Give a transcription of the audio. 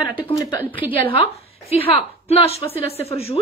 نعطيكم ال prix ديالها، فيها 12.02.